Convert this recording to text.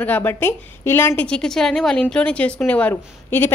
కాబట్టి ఇలాంటి చికిత్సలన్నీ వాళ్ళు ఇంట్లోనే చేసుకునేవారు. ఇది.